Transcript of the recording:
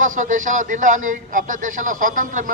देशाला दिलं आणि आपल्या देशाला स्वातंत्र्य.